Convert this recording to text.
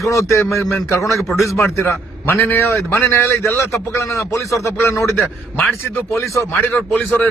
ಕರ್ಕೊಂಡೋಗಿ ಪ್ರೊಡ್ಯೂಸ್ ಮಾಡ್ತೀರಾ? ಮನೆ ನ್ಯಾಯಾಲಯ ಇದೆಲ್ಲ ತಪ್ಪುಗಳನ್ನ ನಾನು ಪೊಲೀಸವ್ರ ತಪ್ಪುಗಳನ್ನ ನೋಡಿದ್ದೆ. ಮಾಡಿಸಿದ್ದು ಪೊಲೀಸರು, ಮಾಡಿರೋ ಪೊಲೀಸರು.